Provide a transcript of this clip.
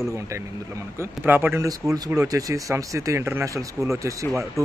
ఉంటాయండి. ఇందులో మనకు ప్రాపర్టీ నుండి స్కూల్స్ కూడా వచ్చేసి సంస్థితి ఇంటర్నేషనల్ స్కూల్ వచ్చేసి 2.